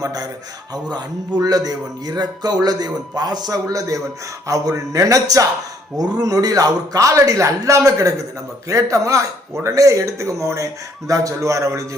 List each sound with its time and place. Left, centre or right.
0.0 s a man's voice: right
0.7 s a man's voice: right
4.4 s music: right
6.0 s a man's voice: right
8.7 s music: right